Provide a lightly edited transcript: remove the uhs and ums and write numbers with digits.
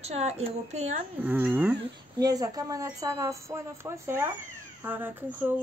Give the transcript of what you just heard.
Eoropeana. Miezaka manatsara foana foana zay araka ireo.